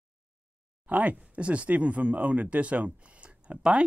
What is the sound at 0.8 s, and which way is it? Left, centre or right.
Speech, right.